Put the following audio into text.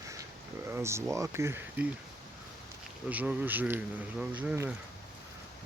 Злаки і жоржини. Жоржини.